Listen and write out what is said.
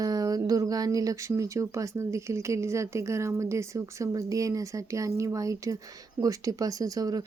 दुर्गा आणि लक्ष्मीची उपासना देखील केली जाते. घरामध्ये सुख समृद्धी येण्यासाठी आणि वाईट गोष्टीपासून संरक्षण.